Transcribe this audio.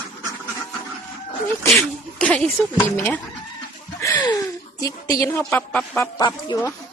นี่ไก่ซุมนี่แหม จิกตีนเฮาปับปับปับปับอยู่